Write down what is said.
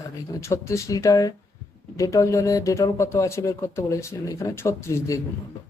হবে। এখানে 36 litre Dettol জলে ডেটল কত আছে বের করতে বলেছে, সেজন্য এখানে 36 দিয়ে গুণ হলো।